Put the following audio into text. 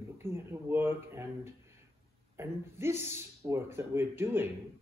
Looking at her work and this work that we're doing.